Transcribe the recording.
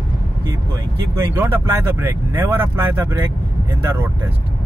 Keep going, keep going. Don't apply the brake. Never apply the brake in the road test.